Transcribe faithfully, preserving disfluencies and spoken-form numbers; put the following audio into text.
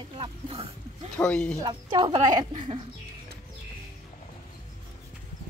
Lặp Thôi. Lặp cho brand.